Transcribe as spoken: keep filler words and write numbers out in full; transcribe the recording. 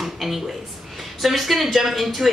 Anyways, so I'm just gonna jump into it.